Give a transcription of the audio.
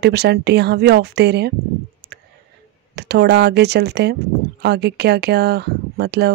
40% यहाँ भी ऑफ दे रहे हैं। तो थोड़ा आगे चलते हैं, आगे क्या क्या मतलब।